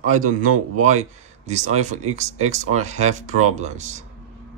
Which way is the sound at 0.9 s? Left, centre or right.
Right.